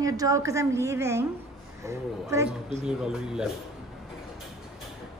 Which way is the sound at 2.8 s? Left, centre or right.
Centre.